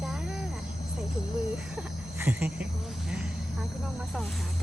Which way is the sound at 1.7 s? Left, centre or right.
Centre.